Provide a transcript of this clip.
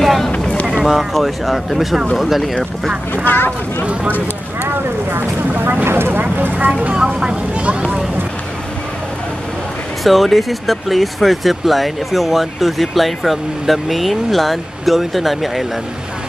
Mga kaway si ate, may sundo galing airport. So this is the place for zipline if you want to zipline from the mainland going to Nami Island.